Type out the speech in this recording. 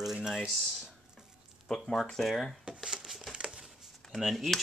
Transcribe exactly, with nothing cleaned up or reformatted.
Really nice bookmark there. And then each